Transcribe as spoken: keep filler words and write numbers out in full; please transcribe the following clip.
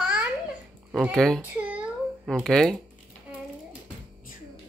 One, Okay. two, Okay. and two.